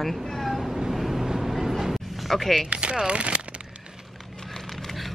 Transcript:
Okay, so.